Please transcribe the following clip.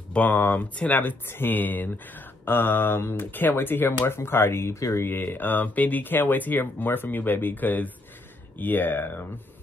Bomb, 10 out of 10. Can't wait to hear more from Cardi, period. Fendi, can't wait to hear more from you, baby, because, yeah.